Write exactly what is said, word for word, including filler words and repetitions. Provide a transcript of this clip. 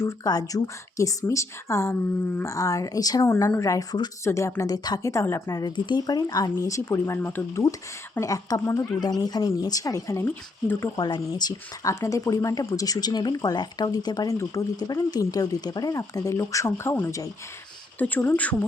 কাজু, কিশমিশ আর এছাড়াও অন্যান্য ড্রাই ফ্রুটস যদি আপনাদের থাকে তাহলে আপনারা দিতেই পারেন। আর নিয়েছি পরিমাণ মতো দুধ, মানে এক কাপ মতো দুধ আমি এখানে নিয়েছি। আর এখানে আমি দুটো কলা নিয়েছি। আপনাদের পরিমাণটা বুঝে সুঝে নেবেন, কলা একটাও দিতে পারেন, দুটোও দিতে পারেন, তিনটেও দিতে পারেন, আপনাদের লোক সংখ্যা অনুযায়ী। তো চলুন সমস্ত।